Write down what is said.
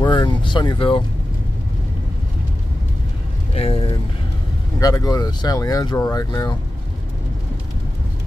We're in Sunnyvale and got to go to San Leandro right now.